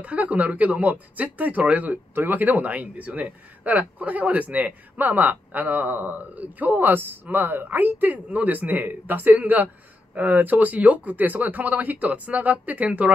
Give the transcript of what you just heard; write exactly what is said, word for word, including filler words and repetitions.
高くなるけども、絶対取られるというわけでもないんですよね。だから、この辺はですね、まあまあ、あのー、今日は、まあ、相手のですね、打線が、調子良くて、そこでたまたまヒットが繋がって点取ら